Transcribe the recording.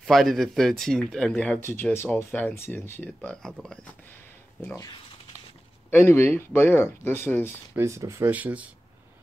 Friday the 13th and we have to dress all fancy and shit, but otherwise, you know. Anyway, but yeah, this is basically the freshest.